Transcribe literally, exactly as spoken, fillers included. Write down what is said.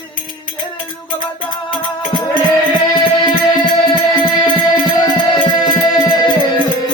నేనే సుఖపడ్డా.